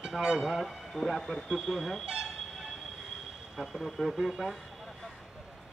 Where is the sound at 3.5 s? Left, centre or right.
Centre.